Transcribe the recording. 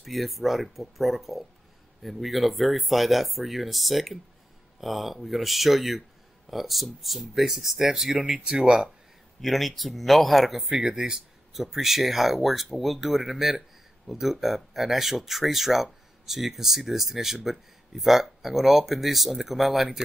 OSPF routing protocol. And we're going to verify that for you in a second. We're going to show you some basic steps. You don't need to know how to configure these to appreciate how it works, but we'll do it in a minute. We'll do an actual trace route so you can see the destination. But if I'm going to open this on the command line.